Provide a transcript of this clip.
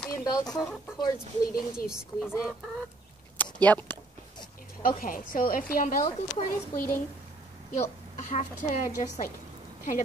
The umbilical cord's bleeding, do you squeeze it? Yep. Okay, so if the umbilical cord is bleeding, you'll have to just like kind of